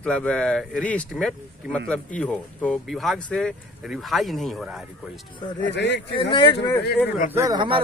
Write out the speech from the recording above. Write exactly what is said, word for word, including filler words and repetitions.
मतलब री एस्टिमेट कि मतलब ई हो, तो विभाग से रिवाइज नहीं हो रहा है रिक्वेस्ट में। अच्छा, एक चीज एक मिनट, एक मिनट सर, हमारा।